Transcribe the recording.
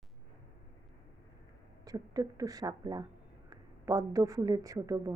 ছোট্ট একটু শাপলা, পদ্ম ফুলের ছোট বোন।